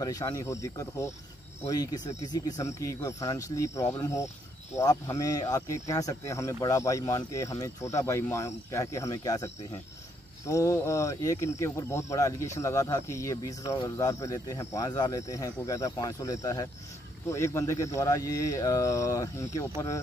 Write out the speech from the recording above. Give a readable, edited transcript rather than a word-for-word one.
परेशानी हो, दिक्कत हो, कोई किसी किस्म की कोई फाइनेंशियली प्रॉब्लम हो, तो आप हमें आके कह सकते हैं, हमें बड़ा भाई मान के, हमें छोटा भाई मान कह के हमें कह सकते हैं। तो एक इनके ऊपर बहुत बड़ा एलिगेशन लगा था कि ये 20,000 रुपये लेते हैं, 5,000 लेते हैं, कोई कहता है 500 लेता है। तो एक बंदे के द्वारा ये इनके ऊपर।